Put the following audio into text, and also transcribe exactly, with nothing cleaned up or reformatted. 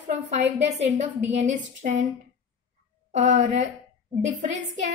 From five dash end of D N A strand. और difference क्या है?